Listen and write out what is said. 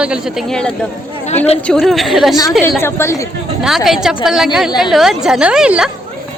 ಜೊತೆಗೆ ಹೇಳದ್ದು ಇನ್ನೊಂದು ಚೂರು ರಶ್ ಇಲ್ಲ. ಚಪ್ಪಲ್. ನಾಲ್ಕೈದು ಚಪ್ಪಲ್ ಅನ್ಕೊಂಡು ಜನವೇ ಇಲ್ಲ.